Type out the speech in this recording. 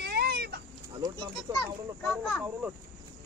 Alot na, Mauro, lot, Mauro, lot, Mauro, lot.